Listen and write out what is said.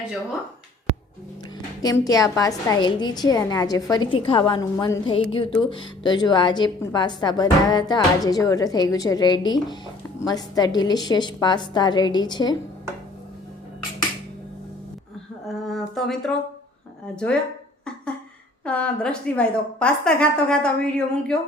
જો હો. કેમ કે આ પાસ્તા હેલ્ધી છે અને આજે ફરીથી ખાવાનું મન થઈ ગયું હતું, તો જો આજે પણ પાસ્તા બનાવ્યા હતા. આજે જો થઈ ગયું છે રેડી, મસ્ત delicious pasta ready છે. તો મિત્રો, જોયો, દ્રષ્ટિભાઈ તો પાસ્તા ખાતો ખાતો વિડીયો મૂક્યો.